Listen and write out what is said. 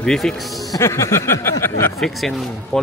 We fix. We fix in.